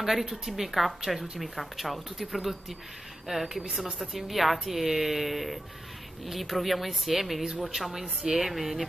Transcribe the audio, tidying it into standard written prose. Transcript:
Magari tutti i make up, cioè tutti i make up, ciao, tutti i prodotti che mi sono stati inviati e li proviamo insieme, li swatchiamo insieme, ne